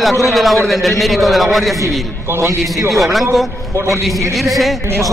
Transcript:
La Cruz de la Orden del Mérito de la Guardia Civil, con distintivo blanco, por distinguirse en su